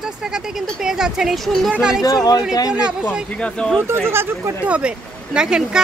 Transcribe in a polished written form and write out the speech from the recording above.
টাকাতে কিন্তু পেয়ে যাচ্ছেন। এই সুন্দর কালেকশনগুলো নিতে হলে অবশ্যই দ্রুত যোগাযোগ করতে হবে। দেখেন।